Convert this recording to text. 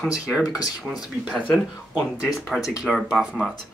Comes here because he wants to be petted on this particular bath mat.